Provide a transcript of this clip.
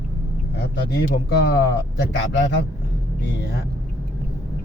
ครับตอนนี้ผมก็จะกลับแล้วครับ นี่ฮะ